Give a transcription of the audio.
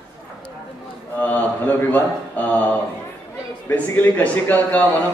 Hello everyone. Basically, Kashika का one of